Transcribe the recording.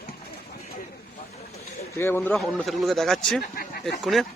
ঠিক আছে বন্ধুরা, অন্য সেটগুলোকে দেখাচ্ছি এক্ষুনি।